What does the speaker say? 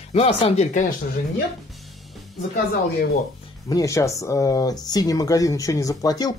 Но на самом деле, конечно же, нет. Заказал я его. Мне сейчас синий магазин ничего не заплатил.